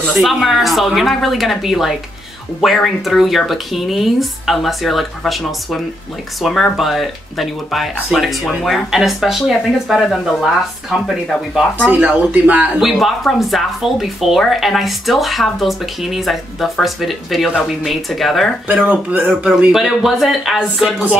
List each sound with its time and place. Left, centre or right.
0.1 s speech: centre
11.8 s speech: centre
12.8 s speech: centre
18.7 s speech: centre
19.7 s speech: centre